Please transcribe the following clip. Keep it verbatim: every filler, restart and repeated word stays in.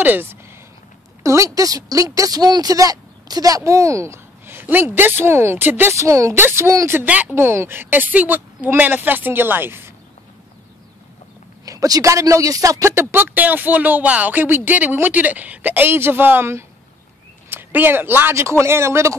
Link this, link this wound to that, to that wound. Link this wound to this wound, this wound to that wound, and see what will manifest in your life. But you gotta know yourself. Put the book down for a little while. Okay, we did it. We went through the, the age of um being logical and analytical.